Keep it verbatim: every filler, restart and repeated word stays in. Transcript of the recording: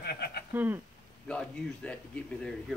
God used that to get me there to hear.